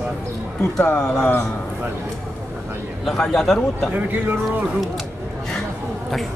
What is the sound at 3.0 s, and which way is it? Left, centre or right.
Speech, centre.